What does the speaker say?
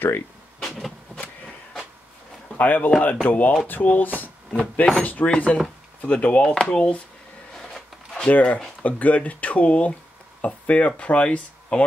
Straight. I have a lot of DeWalt tools, and the biggest reason for the DeWalt tools, they're a good tool, a fair price.